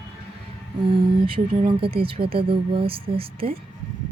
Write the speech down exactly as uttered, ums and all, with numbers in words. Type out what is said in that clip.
শুকনো লঙ্কা, তেজপাতা দেবো আস্তে আস্তে।